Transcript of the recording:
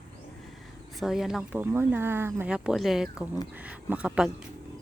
So, yan lang po muna. Maya po ulit kung makapag